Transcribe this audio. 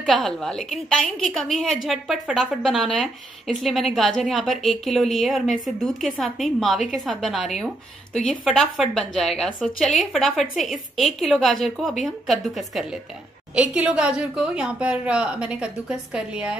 का हलवा, लेकिन टाइम की कमी है, झटपट फटाफट बनाना है, इसलिए मैंने गाजर यहाँ पर 1 किलो ली है और मैं इसे दूध के साथ नहीं मावे के साथ बना रही हूँ, तो ये फटाफट बन जाएगा। सो चलिए फटाफट से इस 1 किलो गाजर को अभी हम कद्दूकस कर लेते हैं। 1 किलो गाजर को यहाँ पर मैंने कद्दूकस कर लिया है।